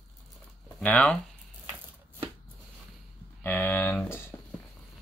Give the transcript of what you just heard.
Now, and